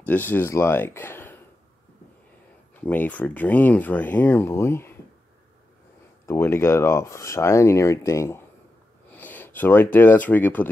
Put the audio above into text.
This is like made for dreams right here, boy. The way they got it off shiny and everything. So right there, that's where you can put the